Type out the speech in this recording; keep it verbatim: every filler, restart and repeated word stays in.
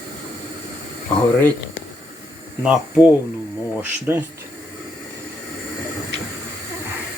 Горить на повну мощність.